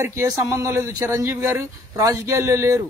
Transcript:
ఏ సంబంధం లేదు. చిరంజీవి గారు రాజకీయాల్లో లేరు.